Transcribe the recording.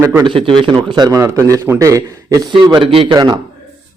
ఉన్నటువంటి సిచ్యువేషన్ ఒకసారి మనం అర్థం చేసుకుంటే, ఎస్సీ వర్గీకరణ.